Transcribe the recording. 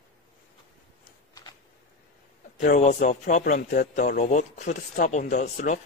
There was a problem that the robot could stop on the slope.